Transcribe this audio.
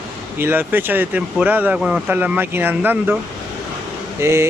Y la fecha de temporada, cuando están las máquinas andando,